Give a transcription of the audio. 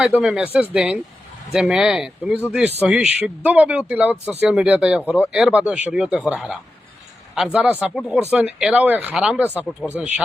মাধ্যমে মেসেজ দেইন যে মেয়ে, তুমি যদি সহি শুদ্ধভাবেও তিলাওয়াত সোশ্যাল মিডিয়াত আইয়া করো, এর বাদেও শরীয়তে করা হারাম। আর যারা সাপোর্ট করছইন, এরাও এক হারামরে সাপোর্ট করছইন।